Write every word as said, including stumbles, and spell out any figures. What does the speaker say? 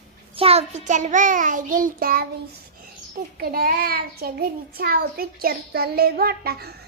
Chhava picture बघायला गेलतो आम्ही तिकडं. आमच्या घरी छावा पिक्चर चाललंय मोठा.